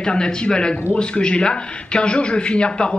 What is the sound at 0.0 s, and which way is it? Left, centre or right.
A man's voice, centre.